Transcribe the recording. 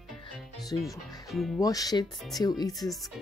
So you wash it till it is